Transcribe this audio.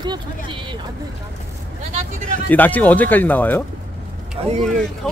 그냥 좋지. 안 돼. 이 낙지가 언제까지 나와요? 아니.